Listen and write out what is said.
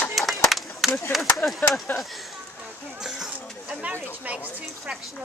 A marriage makes two fractional.